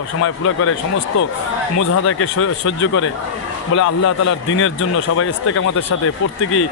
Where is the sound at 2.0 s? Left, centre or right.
Left.